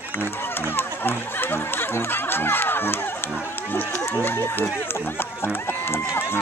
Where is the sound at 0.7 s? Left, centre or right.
Left.